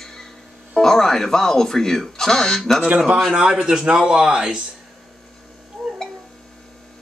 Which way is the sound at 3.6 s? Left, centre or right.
Centre.